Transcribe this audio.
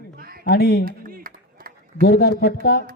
आणि जोरदार फटका.